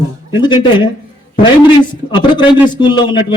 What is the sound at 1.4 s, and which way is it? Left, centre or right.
Speech, centre.